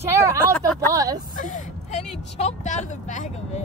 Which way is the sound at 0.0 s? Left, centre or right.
Centre.